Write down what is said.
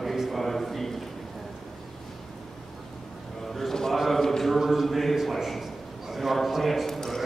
85 feet. There's a lot of observers and data collection. In our plant,